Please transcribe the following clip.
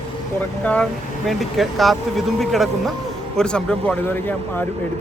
തുറക്കാൻ വേണ്ടി കാത്ത് വിതുമ്പി കിടക്കുന്ന ഒരു സംരംഭമാണ്. ഇതുവരെയ്ക്കും ആരും.